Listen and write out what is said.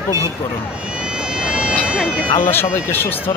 উপভোগ করুন। আল্লাহ সবাইকে সুস্থ।